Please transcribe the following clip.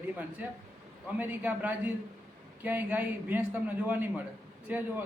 Demand છે. America, Brazil ક્યાંય ગાય ભેંસ તમને જોવા નહીં મળે છે, જોવા.